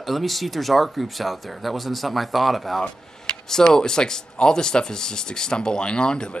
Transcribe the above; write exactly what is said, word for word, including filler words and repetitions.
Let me see if there's art groups out there. That wasn't something I thought about. So it's like all this stuff is just stumbling onto it.